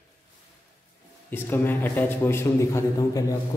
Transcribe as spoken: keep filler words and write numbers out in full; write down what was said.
इसका मैं attach washroom दिखा देता हूँ पहले आपको।